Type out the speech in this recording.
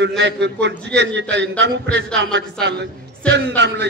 Nekk kon jigéen ñi tey ndamu président Macky Sall seen ndam la.